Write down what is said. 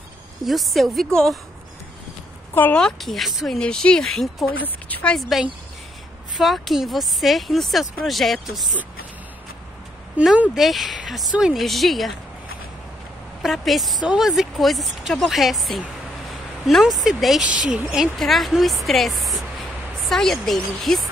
E o seu vigor. Coloque a sua energia em coisas que te faz bem. Foque em você e nos seus projetos. Não dê a sua energia para pessoas e coisas que te aborrecem. Não se deixe entrar no estresse. Saia dele.